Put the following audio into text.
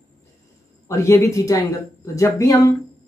और ये भी थीटा एंगल। तो जब भी हम